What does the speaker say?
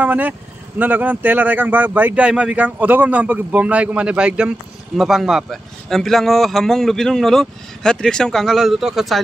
Mane no lékoném tel araikang ba bike dé aima bikang, odokom no hémpé bomlaiku mane bike dém mépang mapé. Émpila ngo hémmong lubidung nolu, hé trick sém kangkala dutok.